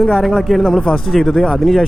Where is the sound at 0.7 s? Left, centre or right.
Left.